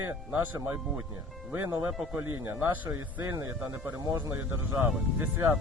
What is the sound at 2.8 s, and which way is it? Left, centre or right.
Speech, right.